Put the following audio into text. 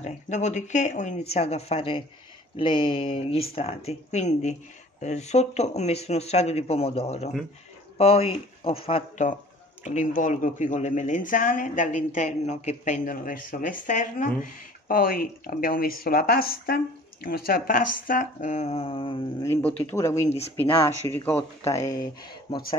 Dopodiché ho iniziato a fare gli strati, quindi sotto ho messo uno strato di pomodoro, poi ho fatto l'involucro qui con le melenzane dall'interno che pendono verso l'esterno, poi abbiamo messo la pasta, una pasta, l'imbottitura, quindi spinaci, ricotta e mozzarella.